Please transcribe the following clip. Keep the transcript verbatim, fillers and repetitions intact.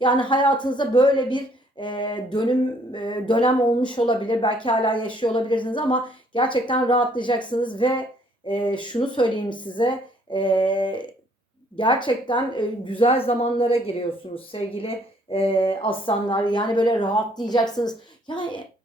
Yani hayatınızda böyle bir e, dönüm e, dönem olmuş olabilir. Belki hala yaşıyor olabilirsiniz ama gerçekten rahatlayacaksınız ve e, şunu söyleyeyim size, e, gerçekten e, güzel zamanlara giriyorsunuz sevgili e, aslanlar. Yani böyle rahatlayacaksınız. Yani.